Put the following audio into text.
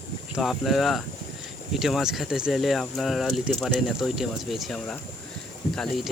তো আপনারা ইটে মাছ খেতে চাইলে আপনারা নিতে পারেন। এত ইটে মাছ পেয়েছি আমরা, কালি ইটে।